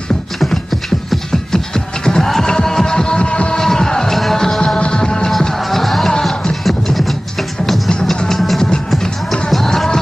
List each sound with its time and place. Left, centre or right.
0.5 s music: centre; by 3.5 s left
3.5 s music: centre
4.6 s music: left
5.6 s music: centre